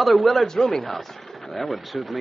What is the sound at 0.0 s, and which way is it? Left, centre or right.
A man's voice, centre.